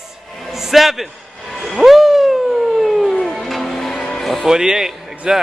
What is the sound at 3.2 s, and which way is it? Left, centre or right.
Music, centre.